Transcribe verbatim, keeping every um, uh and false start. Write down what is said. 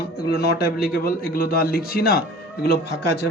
এগুলো not applicable, এগুলো তো আর লিখছি না, এগুলো ফাঁকা আছে।